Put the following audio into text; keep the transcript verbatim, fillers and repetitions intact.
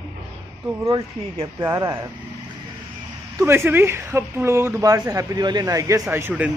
तो ओवरऑल ठीक है, प्यारा है। तो वैसे भी अब तुम लोगों को दोबारा से happy Diwali and I guess I should end.